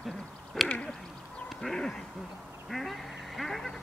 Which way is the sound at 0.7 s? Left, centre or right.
Left.